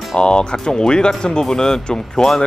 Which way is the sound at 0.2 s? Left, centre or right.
Left.